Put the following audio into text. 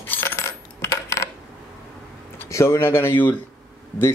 So we're not gonna use this.